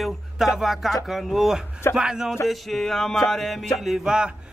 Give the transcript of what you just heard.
Eu tava com a canoa, mas não deixei a maré me levar.